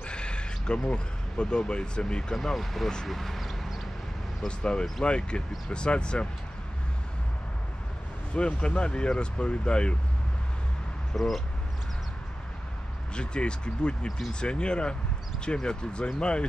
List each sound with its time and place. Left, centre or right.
0.0 s speech: centre
2.3 s speech: centre
3.1 s a sound: centre
4.5 s speech: centre
8.4 s speech: left
11.1 s speech: centre
13.1 s speech: centre